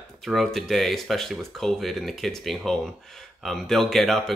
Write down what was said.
Throughout the day, especially with COVID and the kids being home, they'll get up.